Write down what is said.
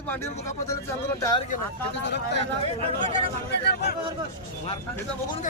मांडीवर दुखापत झाली, अंगाला टायर गेला, तिथे रक्त आहे. इथं बघून.